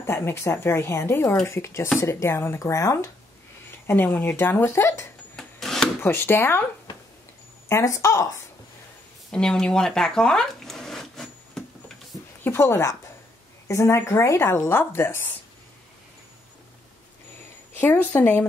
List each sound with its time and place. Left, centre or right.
0.0 s speech: left
3.8 s speech: left
5.3 s wood: centre
5.9 s speech: left
7.6 s speech: left
9.3 s zipper: centre
12.4 s speech: left
17.7 s a woman's voice: left